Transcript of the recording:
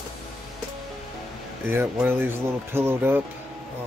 Yeah, Wiley's a little pillowed up.